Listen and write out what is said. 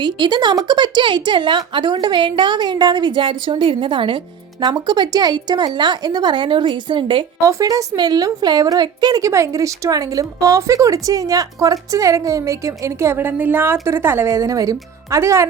ഇത് നമുക്ക് പറ്റിയ ഐറ്റം അല്ല, അതുകൊണ്ട് വേണ്ട വേണ്ടാന്ന് വിചാരിച്ചുകൊണ്ടിരുന്നതാണ്. നമുക്ക് പറ്റിയ ഐറ്റം അല്ല എന്ന് പറയാനൊരു റീസൺ ഉണ്ട്. കോഫിയുടെ സ്മെല്ലും ഫ്ലേവറും ഒക്കെ എനിക്ക് ഭയങ്കര ഇഷ്ടമാണെങ്കിലും കോഫി കുടിച്ചു കഴിഞ്ഞാൽ കുറച്ച് നേരം കഴിയുമ്പോഴേക്കും എനിക്ക് എവിടെ നിന്നില്ലാത്തൊരു തലവേദന വരും. അത് കാരണം.